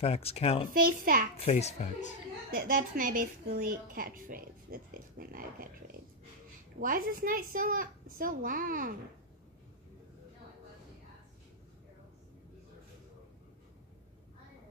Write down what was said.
Facts count. Face facts. Face facts. That's my basically catchphrase. That's basically my catchphrase. Why is this night so long?